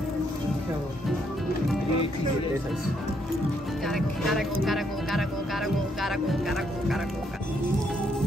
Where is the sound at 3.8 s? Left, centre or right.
Centre.